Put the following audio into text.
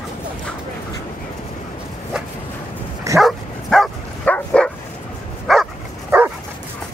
(no speech)